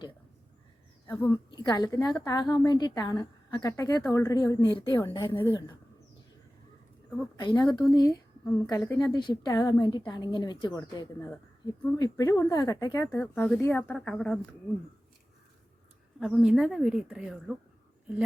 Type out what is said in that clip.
അപ്പം ഈ കലത്തിനകത്താകാൻ വേണ്ടിയിട്ടാണ് ആ കട്ടയ്ക്കകത്ത് ഓൾറെഡി അവർ നേരത്തെ ഉണ്ടായിരുന്നത് കണ്ടോ. അപ്പം അതിനകത്തുനിന്ന് ഈ കലത്തിനകത്ത് ഷിഫ്റ്റ് ആകാൻ വേണ്ടിയിട്ടാണ് ഇങ്ങനെ വെച്ച് കൊടുത്തേക്കുന്നത്. ഇപ്പോഴും ഉണ്ട് ആ കട്ടയ്ക്കകത്ത് പകുതി അപ്പുറം അവിടെ തോന്നുന്നു. അപ്പം ഇന്നത്തെ വീഡിയോ ഇത്രയേ ഉള്ളൂ.